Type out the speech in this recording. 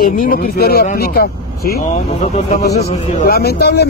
El mismo criterio aplica, ¿sí? No, nosotros estamos Entonces, lamentablemente.